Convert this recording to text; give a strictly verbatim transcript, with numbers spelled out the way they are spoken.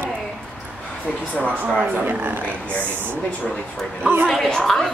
Thank you so much, guys. I will be here in literally three minutes. Oh my God.